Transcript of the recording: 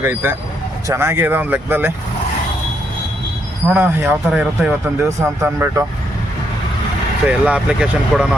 ಐತೆ, ಚೆನ್ನಾಗಿದೆ ಒಂದು ಲೆಕ್ಕದಲ್ಲಿ. ನೋಡೋಣ ಯಾವ ಥರ ಇರುತ್ತೆ ಇವತ್ತೊಂದು ದಿವಸ ಅಂತ ಅಂದ್ಬಿಟ್ಟು. ಸೊ ಎಲ್ಲ ಅಪ್ಲಿಕೇಶನ್ ಕೂಡ.